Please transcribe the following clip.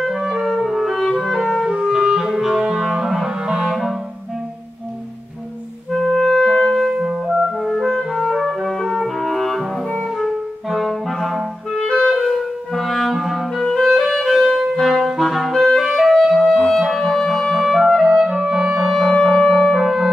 (no speech)